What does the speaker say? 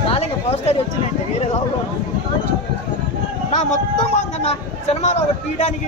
చాలా ఇంకా power star వచ్చిందంటే వేరే లెవెల్లో ఉంది. నా మొత్తం బాగుందన్న సినిమాలో ఒకటి తీయడానికి.